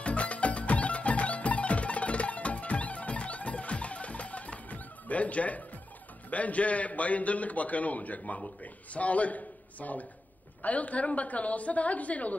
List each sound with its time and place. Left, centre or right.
0.0 s music: left
6.3 s a man's voice: left